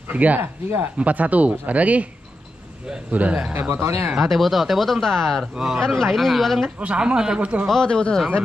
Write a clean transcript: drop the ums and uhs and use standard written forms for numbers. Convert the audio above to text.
3. 3. 41. Ada lagi? Udah. Teh botolnya. Ah, teh botol ntar. Oh, kan lain yang jualan kan? Oh, sama teh botol. Oh, teh botol. Sama.